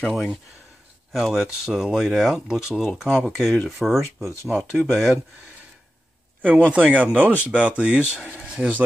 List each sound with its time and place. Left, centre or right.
0.1 s speech: centre
6.4 s a man's voice: right